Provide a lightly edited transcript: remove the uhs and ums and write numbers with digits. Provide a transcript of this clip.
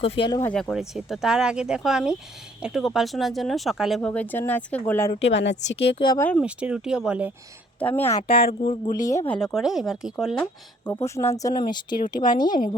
Copy আলু ভাজা করেছি। তো তার আগে দেখো আমি একটু গোপাল সোনার জন্য সকালে ভোগের জন্য আজকে গোলা রুটি বানাচ্ছি, কেউ কেউ আবার মিষ্টি রুটিও বলে। তো আমি আটা আর গুড় গুলিয়ে ভালো করে এবার কি করলাম, গোপু সোনার জন্য মিষ্টি রুটি বানিয়ে আমি।